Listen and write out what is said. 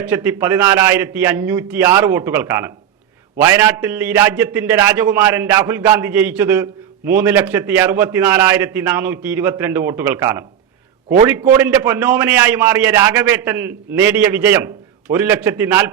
1,14,506 വോട്ടുകൾക്കാണ്. വയനാട്ടിൽ ഈ രാജ്യത്തിന്റെ രാജകുമാരൻ രാഹുൽ ഗാന്ധി ജയിച്ചത് 3,64,422 വോട്ടുകൾക്കാണ്. കോഴിക്കോടിന്റെ പൊന്നോമനയായി മാറിയ രാഘവേട്ടൻ നേടിയ വിജയം 1,40,000.